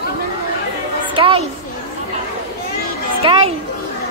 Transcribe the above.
Sky! Sky!